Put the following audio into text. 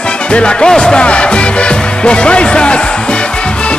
De la costa, los paisas.